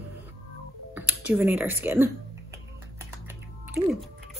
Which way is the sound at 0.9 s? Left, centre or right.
Centre.